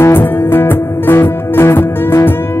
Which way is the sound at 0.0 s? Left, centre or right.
Left.